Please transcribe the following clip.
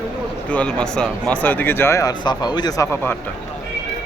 Two আল মাসা, মাসা ওইদিকে যায়, আর সাফা ওই যে সাফা পাহাড়টা।